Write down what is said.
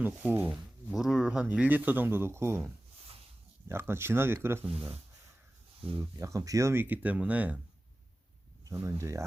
넣고 물을 한 1리터 정도 넣고 약간 진하게 끓였습니다. 약간 비염이 있기 때문에 저는 이제.